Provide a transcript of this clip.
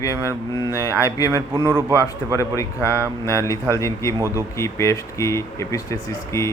IPM এর পূর্ণরূপও আসতে পারে পরীক্ষা। লিথাল জিন কি, মধু কি, পেস্ট কি, এপিস্টেসিস কি,